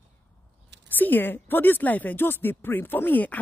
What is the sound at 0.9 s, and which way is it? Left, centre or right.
Speech, left.